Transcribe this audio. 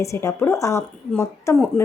వేసేటప్పుడు ఆ మొత్తము.